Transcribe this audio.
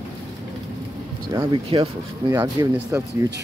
So y'all be careful when y'all giving this stuff to your